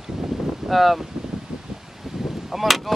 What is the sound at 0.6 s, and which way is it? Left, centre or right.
Speech, centre.